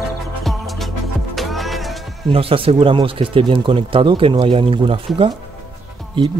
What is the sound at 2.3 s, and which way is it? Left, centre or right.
Speech, centre.